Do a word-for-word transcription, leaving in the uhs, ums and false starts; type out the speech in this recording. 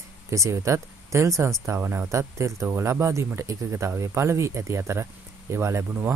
කෙසේ වෙතත් තෙල් සංස්ථාව නැවතත් තෙල් තෝග ලබා දීමට එකඟතාවය පළ වී ඇති අතර ඒවා ලැබුණු.